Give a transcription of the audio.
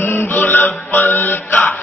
రంగుల పల్క.